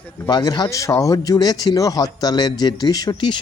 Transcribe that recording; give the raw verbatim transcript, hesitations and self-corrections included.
বাগেরহাট শহর জুড়ে ছিল হরতালের যে দৃশ্যটি।